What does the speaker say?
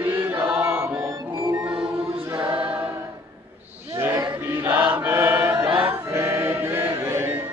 Dans mon bouge, j'ai pris l'arme d'un fédéré.